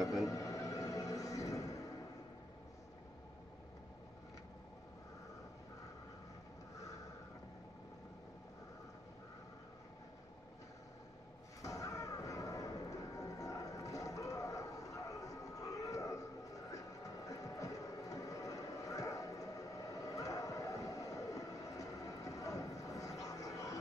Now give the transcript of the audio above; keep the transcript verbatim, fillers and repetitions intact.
Happen.